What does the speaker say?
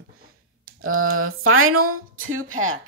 Final 2 packs.